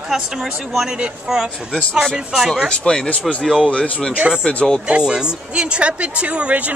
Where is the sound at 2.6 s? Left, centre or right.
Centre.